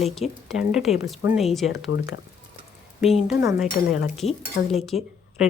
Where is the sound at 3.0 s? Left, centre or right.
Centre.